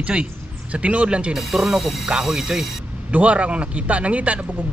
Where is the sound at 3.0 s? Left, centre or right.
Right.